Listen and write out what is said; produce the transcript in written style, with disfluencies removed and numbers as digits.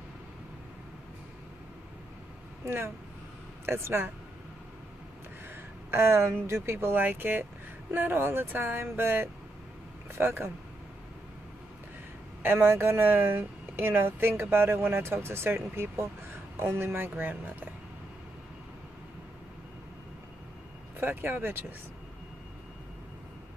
No, it's not. Do people like it? Not all the time, but fuck them. Am I gonna think about it when I talk to certain people? Only my grandmother. Fuck y'all bitches.